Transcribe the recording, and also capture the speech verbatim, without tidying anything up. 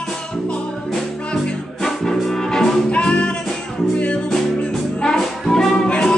Of all this rocking, tired of these rhythm and blues. Well,